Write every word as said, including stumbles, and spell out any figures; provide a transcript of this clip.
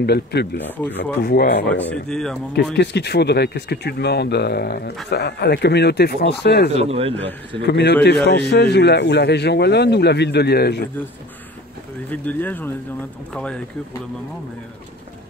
Belle pub là. Tu vas Faut, faut, pouvoir. faut accéder à un moment. Qu'est-ce, qu'est-ce qu'il te faudrait? Qu'est-ce que tu demandes à, à la communauté française? Noël, là, c'est le Communauté Il y a- française ou la, ou la région wallonne ou la ville de Liège? Les deux. Les villes de Liège, on, est- on, a- on travaille avec eux pour le moment, mais.